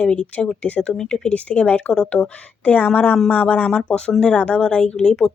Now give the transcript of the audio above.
ইচ্ছা করতেছে, তুমি একটু ফ্রিজ থেকে বাইর করো তো। তে আমার আম্মা আবার আমার পছন্দের আদা বাড়াইগুলোই।